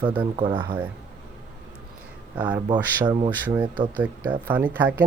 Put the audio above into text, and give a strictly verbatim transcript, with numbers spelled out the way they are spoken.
উৎপাদন করা হয়। আর বর্ষার মৌসুমে তত একটা পানি থাকে।